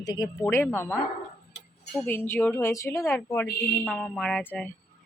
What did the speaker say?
থেকে পড়ে মামা খুব ইনজিওর্ড হয়েছিল, তারপরের দিনই মামা মারা যায়।